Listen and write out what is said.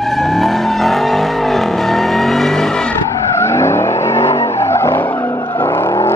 (no speech)